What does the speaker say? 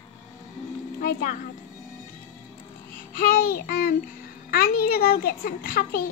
My dad. Hey, I need to go get some coffee.